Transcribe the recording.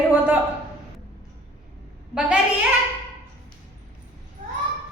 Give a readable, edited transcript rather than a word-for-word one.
ಹೋತು ಬಂಗಾರಿ.